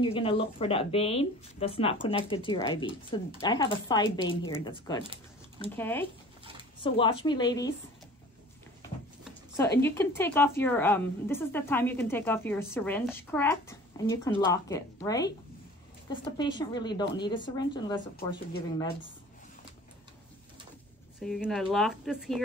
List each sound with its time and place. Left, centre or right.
0.0 s a woman's voice: centre
6.8 s a woman's voice: centre
9.8 s a woman's voice: centre
21.2 s speech: centre